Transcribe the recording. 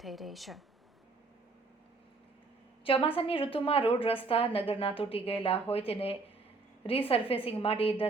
થઈ રહી છે. ચોમાસાની ઋતુમાં રોડ રસ્તા નગરના તૂટી ગયેલા હોય તેને રીસર્ફેસિંગ માટે 10.